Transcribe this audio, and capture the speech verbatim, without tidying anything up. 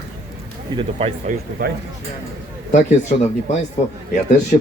Idę do Państwa już tutaj. Tak jest, szanowni państwo. Ja też się